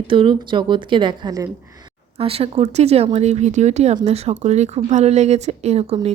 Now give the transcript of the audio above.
রূপ জগৎকে দেখালেন। আশা করছি যে আমার এই ভিডিওটি আপনার সকলেরই খুব ভালো লেগেছে। এরকম।